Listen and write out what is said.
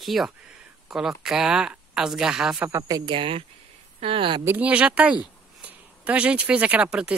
Aqui, ó, colocar as garrafas para pegar. Ah, a abelhinha já tá aí. Então a gente fez aquela proteção.